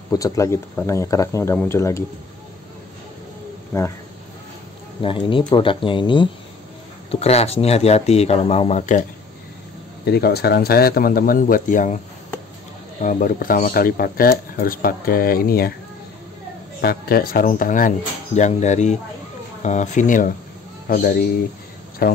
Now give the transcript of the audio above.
Pucat lagi tuh warnanya, keraknya udah muncul lagi. Nah, ini produknya ini tuh keras, ini hati-hati kalau mau pakai. Jadi kalau saran saya teman-teman buat yang baru pertama kali pakai, harus pakai ini ya, pakai sarung tangan yang dari vinil. Kalau dari sarung